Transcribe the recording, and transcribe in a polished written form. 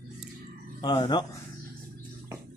أنا.